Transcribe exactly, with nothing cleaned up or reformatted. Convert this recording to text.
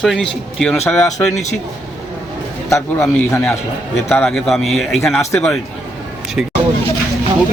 আশ্রয় নিয়েছি, টিএনও স্যারের আশ্রয় নিয়েছি, তারপর আমি এখানে আসলাম। যে তার আগে তো আমি এখানে আসতে পারিনি। ঠিক।